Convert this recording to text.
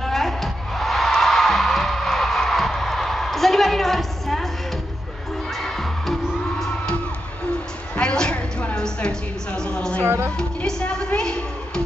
All right? Does anybody know how to snap? I learned when I was 13, so I was a little late. Can you snap with me?